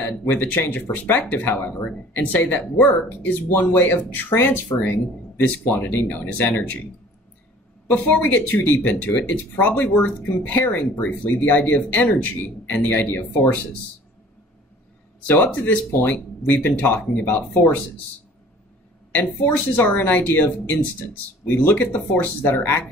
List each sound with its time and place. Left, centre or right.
0.0 s speech: left
5.7 s speech: left
7.9 s speech: left
15.2 s speech: left
19.1 s speech: left